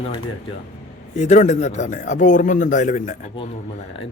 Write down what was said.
വണ്ടി തട്ടിയതാണ്. എതിരുണ്ടെന്ന് തട്ടാണ്. അപ്പോൾ ഓർമ്മ ഒന്നും ഉണ്ടായില്ല പിന്നെ. അപ്പോൾ ഒന്നും ഓർമ്മ ഉണ്ടായില്ല.